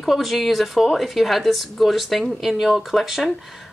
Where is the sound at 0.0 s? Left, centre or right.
Centre.